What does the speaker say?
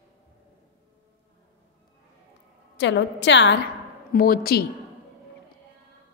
ચલો 4, મોચી.